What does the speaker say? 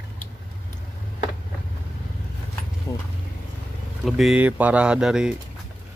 Lebih parah dari.